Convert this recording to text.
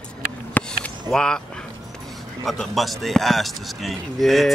Wow. About to bust their ass this game. Yeah.